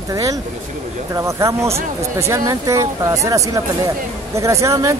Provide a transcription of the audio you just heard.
De él, trabajamos especialmente para hacer así la pelea. Desgraciadamente.